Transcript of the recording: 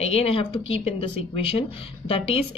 Again I have to keep in this equation, that is